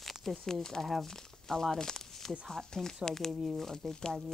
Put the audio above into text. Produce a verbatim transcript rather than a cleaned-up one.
This is, I have a lot of this hot pink, so I gave you a big baggie.